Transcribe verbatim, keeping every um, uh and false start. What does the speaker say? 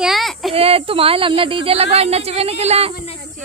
है। ए तुम्हारे हमने डीजे लगवा नचवे निकला।